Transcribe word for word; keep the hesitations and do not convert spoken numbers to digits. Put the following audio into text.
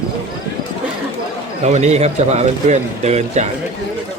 แล้ววันนี้ครับจะพาเพื่อนๆเดินจาก